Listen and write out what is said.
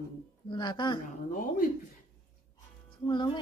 누나가? 누나가 너무 이쁘대. 정말 너무.